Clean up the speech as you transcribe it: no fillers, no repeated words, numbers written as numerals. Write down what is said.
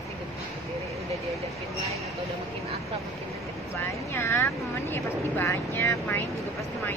Sendiri udah diajakin main atau udah makin akrab, makin deket? Banyak temennya ya pasti banyak, main juga pasti main.